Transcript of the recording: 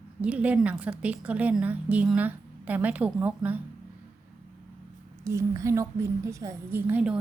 เล่นหนังสติ๊กก็เล่นนะ ยิงนะ แต่ไม่ถูกนกนะ ยิงให้นกบินเฉยๆยิงให้โดน